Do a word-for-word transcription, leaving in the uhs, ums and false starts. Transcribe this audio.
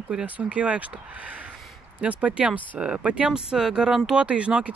Kurie sunkiai vaikšto. Nes patiems, patiems garantuotai, žinokit,